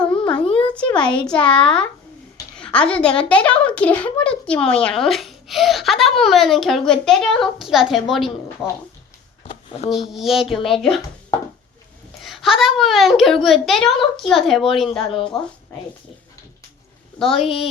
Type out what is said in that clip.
너무 많이 넣지 말자. 아주 내가 때려넣기를 해버렸지 뭐야. 하다 보면은 결국에 때려넣기가 돼버리는 거. 언니 이해 좀 해줘. 하다 보면 결국에 때려넣기가 돼버린다는 거 알지? 너희.